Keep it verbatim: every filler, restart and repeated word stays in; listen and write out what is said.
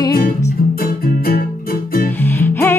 Hey.